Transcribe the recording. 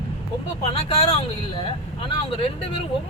ரொம்ப பணக்காரன் அவங்க இல்லை, ஆனால் அவங்க ரெண்டு பேரும்.